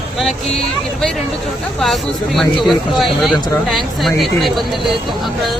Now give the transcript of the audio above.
మనకి 22 చోట వాగు స్ట్రీమ్స్ ఓవర్ఫ్లో అయినాయి. ట్యాంక్స్ అయితే ఎక్కడ ఇబ్బంది లేదు. అక్కడ.